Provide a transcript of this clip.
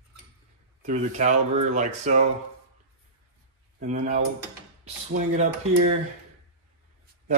Through the caliper like so. And then I will swing it up here. That